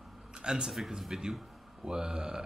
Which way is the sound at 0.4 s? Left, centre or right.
Centre.